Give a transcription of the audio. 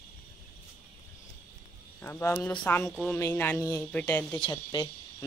अब हम लोग शाम को मेरी नानी यहीं पे टहलते छत पे।